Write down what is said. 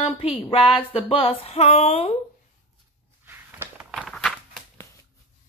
Pete rides the bus home.